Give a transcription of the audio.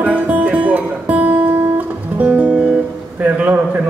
Che è vuota. Per loro che non